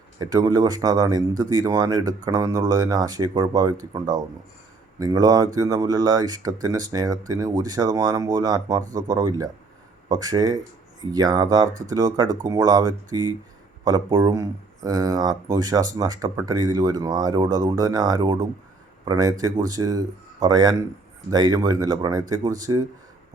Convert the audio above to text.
ഏറ്റവും വലിയ പ്രശ്നം അതാണ്. എന്ത് തീരുമാനം എടുക്കണമെന്നുള്ളതിന് ആശയക്കുഴപ്പം ആ വ്യക്തിക്കുണ്ടാവുന്നു. നിങ്ങളും ആ വ്യക്തിയും തമ്മിലുള്ള ഇഷ്ടത്തിന്, സ്നേഹത്തിന് 1% പോലും ആത്മാർത്ഥത കുറവില്ല. പക്ഷേ യാഥാർത്ഥ്യത്തിലേക്ക് അടുക്കുമ്പോൾ ആ വ്യക്തി പലപ്പോഴും ആത്മവിശ്വാസം നഷ്ടപ്പെട്ട രീതിയിൽ വരുന്നു. അതുകൊണ്ട് തന്നെ ആരോടും പ്രണയത്തെക്കുറിച്ച് പറയാൻ ധൈര്യം വരുന്നില്ല. പ്രണയത്തെക്കുറിച്ച്.